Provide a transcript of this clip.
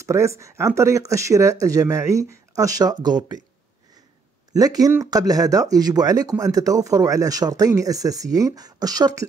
عن طريق الشراء الجماعي achat groupé. لكن قبل هذا يجب عليكم أن تتوفروا على شرطين أساسيين. الشرط.